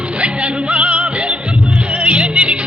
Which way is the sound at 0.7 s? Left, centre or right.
Right.